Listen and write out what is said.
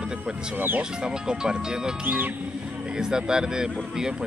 De Puente Sogamoso. Estamos compartiendo aquí en esta tarde deportiva en